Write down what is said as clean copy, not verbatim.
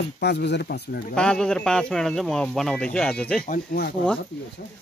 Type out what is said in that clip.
5 बजेर 5 मिनट। 5 बजेर 5 मिनट चाहिँ म बनाउँदैछु आज चाहिँ। अनि उहाँको हालत यो छ।